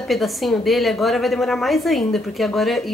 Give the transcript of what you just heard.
Pedacinho dele agora vai demorar mais ainda, porque agora